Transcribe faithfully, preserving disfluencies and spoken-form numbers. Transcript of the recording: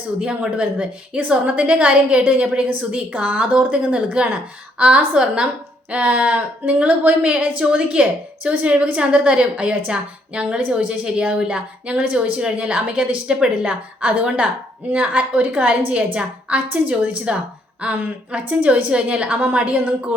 ശ്രുതി അങ്ങോട്ട് വരുന്നത്. ഈ സ്വർണത്തിന്റെ കാര്യം കേട്ട് കഴിഞ്ഞപ്പോഴേക്കും ശ്രുതി കാതോർത്തിങ്ങ് നിൽക്കുകയാണ്. ആ സ്വർണം നിങ്ങൾ പോയി മേ ചോദിക്ക്, ചോദിച്ചു കഴിയുമ്പോൾ ചന്ദ്ര തരും. അയ്യോ അച്ഛാ, ഞങ്ങൾ ചോദിച്ചാൽ ശരിയാവില്ല, ഞങ്ങൾ ചോദിച്ചു കഴിഞ്ഞാൽ അമ്മയ്ക്ക് അത് ഇഷ്ടപ്പെടില്ല, അതുകൊണ്ടാ ഒരു കാര്യം ചെയ്യാ അച്ഛാ, അച്ഛൻ ചോദിച്ചതാ, അച്ഛൻ ചോദിച്ചു കഴിഞ്ഞാൽ അമ്മ മടിയൊന്നും.